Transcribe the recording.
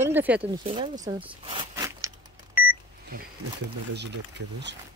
Bunun da fiyatını söyler misiniz? Tabii, böyle jilet gelir.